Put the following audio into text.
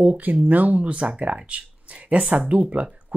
Ou que não nos agrade. Essa dupla,